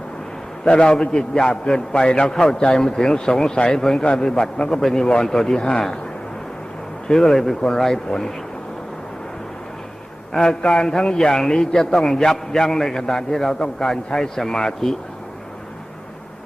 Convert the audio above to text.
แต่เราไปจิตหยาบเกินไปเราเข้าใจมาถึงสงสัยผลการปฏิบัติมันก็เป็นนิวรณ์ตัวที่ห้า ถือเลยเป็นคนไร้ผล อาการทั้งอย่างนี้จะต้องยับยั้งในขณะที่เราต้องการใช้สมาธิ